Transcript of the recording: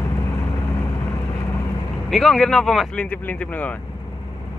Niku nggih napa, Mas, lincip-lincip niku, Mas?